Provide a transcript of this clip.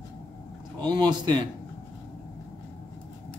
It's almost in.